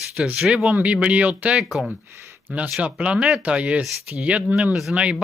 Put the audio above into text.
Żywą biblioteką. Nasza planeta jest jednym z najbardziej